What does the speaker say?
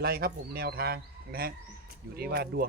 ไรครับผมแนวทางนะฮะ อยู่ที่ว่าดวง